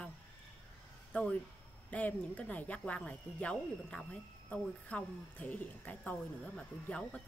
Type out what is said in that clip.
Tôi đem những cái này giác quan này tôi giấu vô bên trong hết, tôi không thể hiện cái tôi nữa mà tôi giấu cái.